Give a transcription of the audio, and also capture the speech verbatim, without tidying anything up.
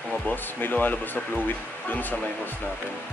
Mga boss, may lumalabas na fluid dun sa may hose natin.